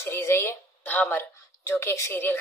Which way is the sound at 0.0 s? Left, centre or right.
Left.